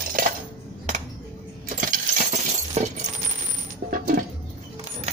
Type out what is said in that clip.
(no speech)